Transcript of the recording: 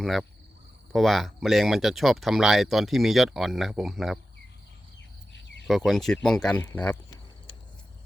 นะครับ เพราะว่าแมลงมันจะชอบทำลายตอนที่มียอดอ่อนนะครับผมนะครับ ก็ควรฉีดป้องกันนะครับ